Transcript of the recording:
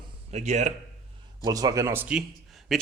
EGR Volkswagenowski. Wiecie,